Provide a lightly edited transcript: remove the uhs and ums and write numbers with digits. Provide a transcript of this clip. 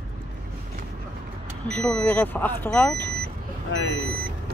Dan zullen we weer even achteruit. Hey.